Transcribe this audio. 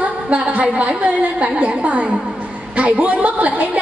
Và thầy mải mê lên bảng giảng bài, thầy quên mất là em.